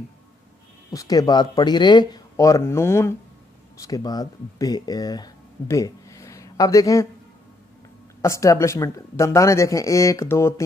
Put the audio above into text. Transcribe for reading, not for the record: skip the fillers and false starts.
उसके बाद पड़ी रे और नून, उसके बाद बे बे। अब देखें एस्टेब्लिशमेंट, दंदाने देखें 1 2 3।